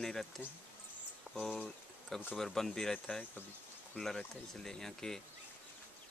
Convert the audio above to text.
नहीं रहते हैं और कभी कभार बंद भी रहता है, कभी खुला रहता है, इसलिए यहाँ के।